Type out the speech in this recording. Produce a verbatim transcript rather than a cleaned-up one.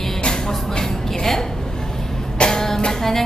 Enforcement K L. Uh, makanan.